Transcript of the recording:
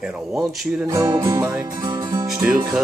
And I want you to know, Big Mike, you're still